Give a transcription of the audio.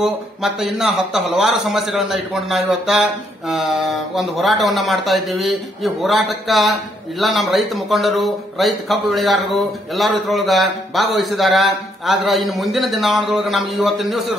ಮತ್ತು ಇನ್ನ ಹಲವಾರು ಸಮಸ್ಯೆಗಳನ್ನ ಇಟ್ಕೊಂಡು ನಾವು ಇವತ್ತ ಒಂದು ಹೋರಾಟವನ್ನ ಮಾಡ್ತಾ ಇದ್ದೀವಿ. ಈ ಹೋರಾಟಕ್ಕ ಇಲ್ಲ ನಮ್ಮ ರೈತ ಮುಖಂಡರು, ರೈತ ಕಬ್ಬು ಬೆಳೆಗಾರರು ಎಲ್ಲರೂ ಇದ್ರೊಳಗ ಭಾಗವಹಿಸಿದಾರ. ಆದ್ರ ಇನ್ನು ಮುಂದಿನ ದಿನಮಾನದೊಳಗ ನಮ್ಗೆ ಇವತ್ತಿನ ದಿವಸ.